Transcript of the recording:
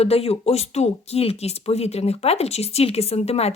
Додаю ось ту кількість повітряних петель, чи стільки сантиметрів.